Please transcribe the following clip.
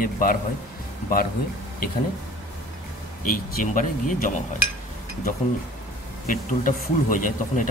বার হয়, বার হয়ে এখানে এই চেম্বারে গিয়ে জমা হয়। যখন পেট্রোলটা ফুল হয়ে যায় তখন এটা।